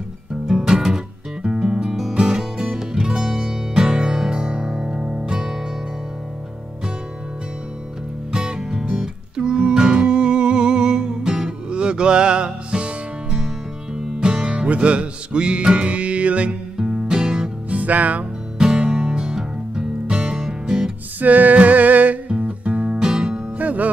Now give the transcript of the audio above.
Through the glass with a squealing sound. Say hello.